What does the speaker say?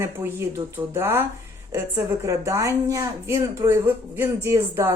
Не поїду туди, це викрадання. Він проявив, він дієздатний.